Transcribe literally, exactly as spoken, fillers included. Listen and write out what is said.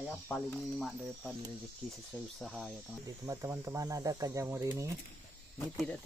Ya paling nikmat daripada rezeki sesuai usaha ya teman. Di tempat teman-teman adakah jamur ini? Ini tidak.